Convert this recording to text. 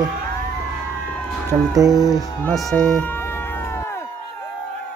चलते मस्त है।